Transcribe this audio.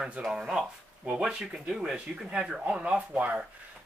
Turns it on and off. Well, what you can do is you can have your on and off wire.